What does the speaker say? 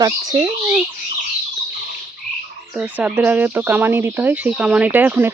কাটছে। তো শ্রাদ্ধের আগে তো কামানি দিতে হয়, সেই কামানিটাই এখন।